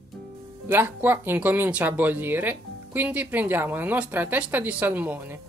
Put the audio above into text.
L'acqua incomincia a bollire, quindi prendiamo la nostra testa di salmone.